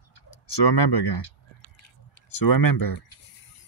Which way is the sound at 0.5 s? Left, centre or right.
Left.